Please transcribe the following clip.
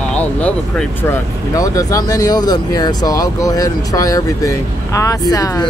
I love a crepe truck. You know, there's not many of them here, so I'll go ahead and try everything. Awesome.